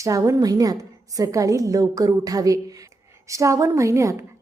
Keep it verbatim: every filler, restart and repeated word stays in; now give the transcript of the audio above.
श्रावण महिन्यात सकाळी लवकर उठावे. श्रावण महिन्यात.